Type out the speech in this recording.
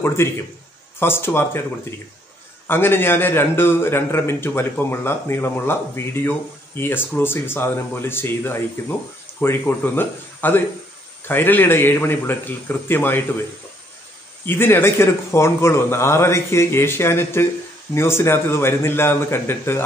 കൊടുത്തിരിക്കും, first വാർത്തയായിട്ട് കൊടുത്തിരിക്കും. അങ്ങനെ ഞാൻ 2-2.5 minute വലിപ്പമുള്ള നീളമുള്ള വീഡിയോ ഈ എക്സ്ക്ലൂസീവ് സാധനം പോലെ ചെയ്ത് അയക്കുന്നു കോഴിക്കോട്ട് നിന്ന്. അത് കൈരളിയുടെ 7 മണി ബുള്ളറ്റിൽ കൃത്യമായിട്ട് വരുന്നു. ഇതിനിടയ്ക്കൊരു ഫോൺ കോൾ വന്ന് 6:30-ക്ക് ഏഷ്യാനെറ്റ് ന്യൂസിനകത്ത് ഇത് വരുന്നില്ല എന്ന് കണ്ടിട്ട്.